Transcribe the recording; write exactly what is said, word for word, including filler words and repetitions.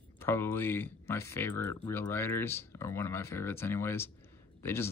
Probably my favorite RealRyders, or one of my favorites anyways. They just